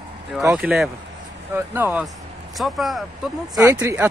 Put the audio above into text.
Qual que leva? Não, só pra todo mundo sabe. Entre a